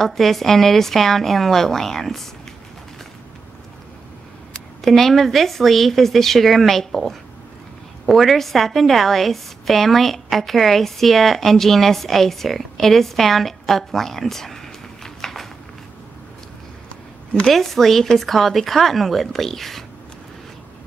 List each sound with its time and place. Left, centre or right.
0.0 s a woman's voice: centre
4.8 s a woman's voice: centre
15.0 s a sound: centre
17.3 s speech: centre
17.6 s a woman's voice: centre